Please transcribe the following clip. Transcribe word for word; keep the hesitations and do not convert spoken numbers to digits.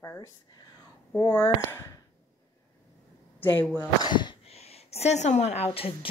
First, or they will send someone out to do.